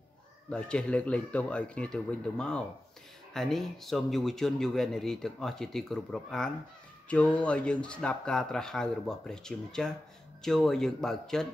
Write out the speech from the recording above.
ដោយចេះលើកលែងទោសឲ្យគ្នាទៅវិញទៅមក។ ហើយនេះសូមយុវជនយុវនារីទាំងអស់ជាទីគោរពរាប់អាន ចូលឲ្យយើងស្ដាប់ការត្រាស់ហៅរបស់ព្រះជាម្ចាស់ ចូលឲ្យយើងបើកចិត្ត។